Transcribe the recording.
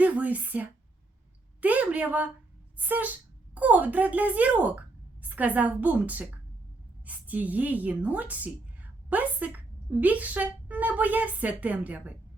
Дивився. Темрява — це ж ковдра для зірок, сказав Бумчик. З тієї ночі песик більше не боявся темряви.